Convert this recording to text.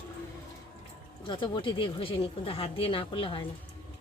যত বটি দিয়ে ঘষে নি, কিন্তু হাত দিয়ে না করলে হয় না।